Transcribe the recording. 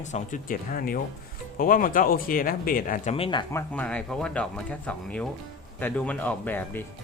2.75 นิ้ว เพราะว่ามันก็โอเคนะเบสอาจจะไม่หนักมากมาย เพราะว่าดอกมันแค่ 2 นิ้ว แต่ดูมันออกแบบดิ